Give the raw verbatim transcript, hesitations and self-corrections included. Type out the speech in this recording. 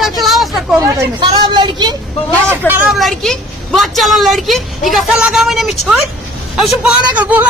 خراب لڑکی، خراب لڑکی، بد چلن لڑکی، یہ گژھا لگاوٕنۍ أمِس چھُرۍ۔ أمِس چھُ پانہٕ اگر وُہ۔